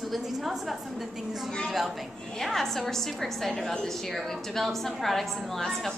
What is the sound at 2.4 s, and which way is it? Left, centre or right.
A woman's voice, centre.